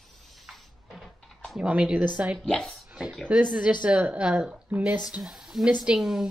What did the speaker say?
You want me to do this side? Yes, thank you. So this is just a misting